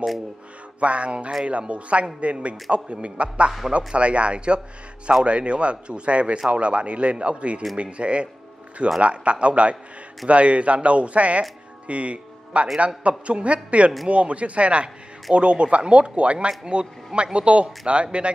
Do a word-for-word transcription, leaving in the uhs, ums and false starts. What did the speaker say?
Màu vàng hay là màu xanh nên mình ốc thì mình bắt tạm con ốc Salaya này trước. Sau đấy nếu mà chủ xe về sau là bạn ấy lên ốc gì thì mình sẽ sửa lại tặng ốc đấy. Về dàn đầu xe ấy, thì bạn ấy đang tập trung hết tiền mua một chiếc xe này, ô đô một vạn mốt của anh Mạnh, Mạnh Mô Tô. Đấy, bên anh.